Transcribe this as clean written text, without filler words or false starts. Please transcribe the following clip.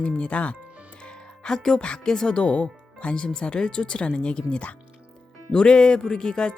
아닙니다. 학교 밖에서도 관심사를 쫓으라는 얘기입니다. 노래 부르기가